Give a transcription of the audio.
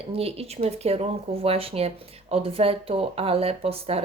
Nie idźmy w kierunku właśnie odwetu, ale postarajmy